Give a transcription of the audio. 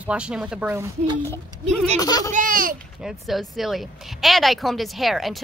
Washing him with a broom. Because it's too big. It's so silly. And I combed his hair and